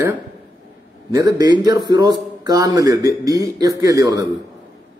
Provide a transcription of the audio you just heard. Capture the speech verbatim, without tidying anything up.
നേരത്തെ ഡേഞ്ചർ ഫിറോസ് ഖാൻ അല്ലേ, D F K അല്ലേ പറഞ്ഞത്?